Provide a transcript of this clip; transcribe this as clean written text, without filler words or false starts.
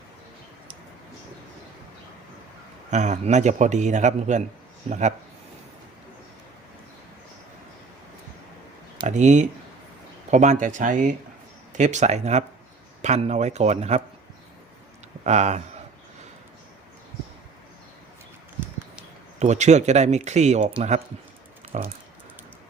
น่าจะพอดีนะครับเพื่อนๆนะครับ อันนี้ พ่อบ้านจะใช้เทปใสนะครับ พันเอาไว้ก่อนนะครับ ตัวเชือกจะได้ไม่คลี่ออกนะครับ